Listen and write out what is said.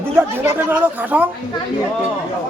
দিদা ঢেনা টেনা খাটং।